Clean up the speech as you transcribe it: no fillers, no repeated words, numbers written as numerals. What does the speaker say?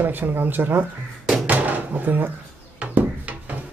Connection காமிச்சிடுறேன், பார்த்துங்க.